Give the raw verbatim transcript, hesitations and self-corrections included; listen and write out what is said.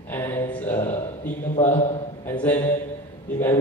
And uh, int number, and then in.